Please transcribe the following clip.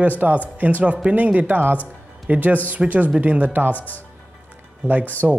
Task, instead of pinning the task, it just switches between the tasks like so.